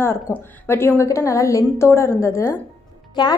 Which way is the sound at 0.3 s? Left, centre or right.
Left.